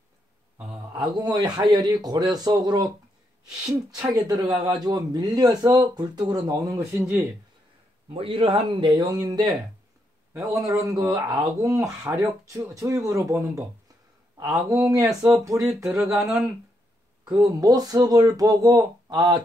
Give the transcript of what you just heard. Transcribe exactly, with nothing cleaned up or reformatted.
어, 아궁의 하열이 고래 속으로 힘차게 들어가 가지고 밀려서 굴뚝으로 나오는 것인지, 뭐 이러한 내용인데, 오늘은 그 아궁 화력 주, 주입으로 보는 법, 아궁에서 불이 들어가는 그 모습을 보고 아.